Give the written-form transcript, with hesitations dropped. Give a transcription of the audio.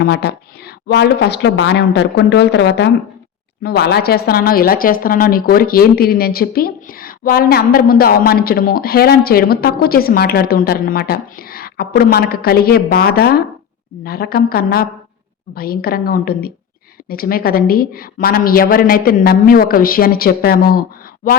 అనమాట. వాళ్ళు ఫస్ట్లో బాగానే ఉంటారు. కొన్ని రోజుల తర్వాత నువ్వు అలా చేస్తానన్నావు, ఇలా చేస్తానన్నావు, నీ కోరిక ఏం తీరింది అని చెప్పి వాళ్ళని అందరి ముందు అవమానించడము, హేళన చేయడము, తక్కువ చేసి మాట్లాడుతూ ఉంటారనమాట. అప్పుడు మనకు కలిగే బాధ నరకం కన్నా భయంకరంగా ఉంటుంది. నిజమే కదండి. మనం ఎవరినైతే నమ్మి ఒక విషయాన్ని చెప్పామో.